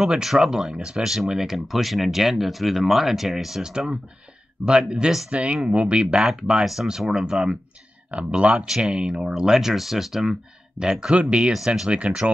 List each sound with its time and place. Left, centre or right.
0.0 s speech: centre
4.6 s speech: centre
8.1 s speech: right
8.6 s speech: centre
10.8 s speech: centre
11.5 s speech: centre
11.9 s speech: right